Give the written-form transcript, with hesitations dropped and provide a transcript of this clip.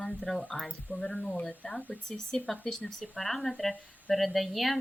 Ctrl-Alt, повернули. Так? Оці всі, фактично всі параметри передає.